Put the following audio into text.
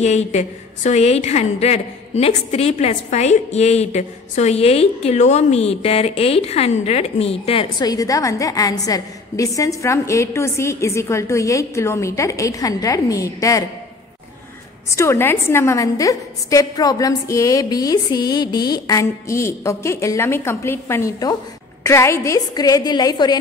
8. So 800. Next 3 plus 5 8. So 8 kilometer 800 meter. So இதுதான் வந்து answer. Distance from A to C is equal to 8 kilometer 800 meter. Students, நம்ம வந்து step problems A, B, C, D and E, okay, எல்லாமே complete பண்ணிட்டோம். Try this, create the life.